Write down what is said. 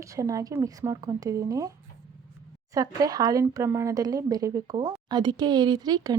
ಚೆನ್ನಾಗಿ ಮಿಕ್ಸ್ ಮಾಡ್ಕೊತಿದ್ದೀನಿ. ಸಕ್ಕರೆ ಹಾಲಿನ ಪ್ರಮಾಣದಲ್ಲಿ ಬೆರಿಬೇಕು. ಅದಕ್ಕೆ ಈ ರೀತಿ.